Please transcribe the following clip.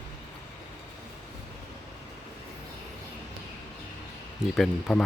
นี่เป็นพระ